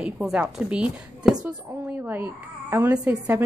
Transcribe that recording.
Equals out to be. This was only like, I want to say 7.